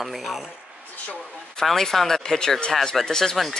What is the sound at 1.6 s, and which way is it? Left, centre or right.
Speech, centre.